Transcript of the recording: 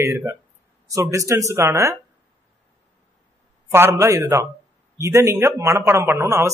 எழுதியிருக்கேன். So டிஸ்டன்ஸுக்கான formula இதுதான். இதை நீங்க மனப்பாடம் பண்ணணும்னு அவசியம்.